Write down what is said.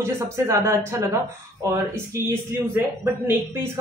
मुझे सबसे ज़्यादा अच्छा लगा। और इसकी ये स्लीव्स है, बट नेक पे इसका।